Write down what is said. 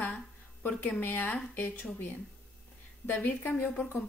Porque me ha hecho bien. David cambió por completo.